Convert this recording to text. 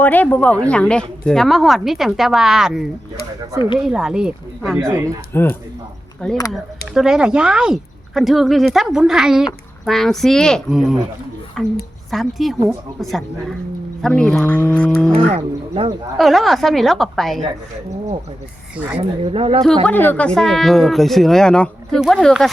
บ่ได้บ่เว้าอีหยังเด้ เจ้ อย่ามาฮอดมีตั้งแต่ว่าอั่นซื้อให้อีหลาเลขวาจั่งซี้นี่ เออ ก็เลยว่า ตัวใดล่ะยายคันถือนี่สิทำบุญให้วาจั่งซี้ อืม อัน3 ที่ 6ว่าซั่นว่าซ้ำนี่ล่ะ แล้ว เออแล้วก็ซ้ำนี่แล้วก็ไป โอ้ข้อยก็ซื้อนำอยู่แล้ว ถือบ่ถือก็สร้าง เออเคยซื้อเนาะย่าเนาะ ถือบ่ถือก็